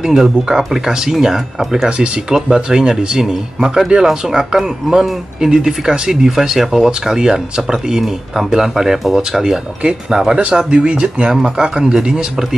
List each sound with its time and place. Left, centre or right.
0.0 s speech: centre